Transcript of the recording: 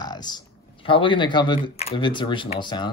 It's probably going to come with its original sound.